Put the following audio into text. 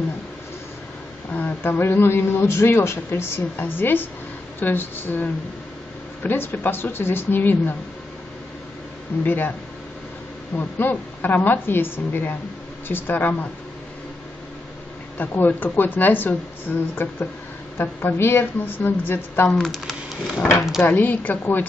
Там, или, ну, именно вот жуешь апельсин. А здесь, то есть, в принципе, по сути, здесь не видно имбиря. Вот, ну, аромат есть имбиря, чисто аромат. Такой вот какой-то, знаете, вот как-то так поверхностно, где-то там вдали какой-то.